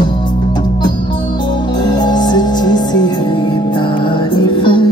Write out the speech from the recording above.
सच्ची सी है ये तारीफ।